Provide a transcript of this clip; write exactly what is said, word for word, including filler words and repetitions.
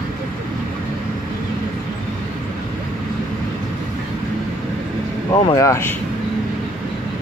Oh my gosh.